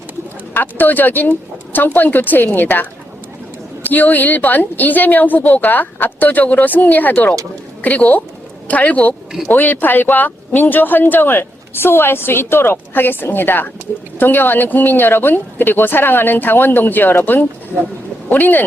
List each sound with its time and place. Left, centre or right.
0.5 s speech: left
3.8 s speech: left